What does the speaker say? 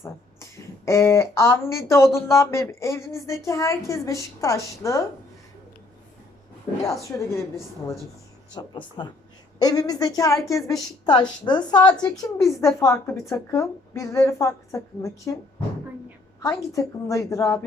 Avni doğduğundan beri evimizdeki herkes Beşiktaşlı. Biraz şöyle gelebilirsin halacığım çaprazına. Evimizdeki herkes Beşiktaşlı. Sadece kim bizde farklı bir takım? Birileri farklı takımda kim? Annem. Hangi takımdaydır abi?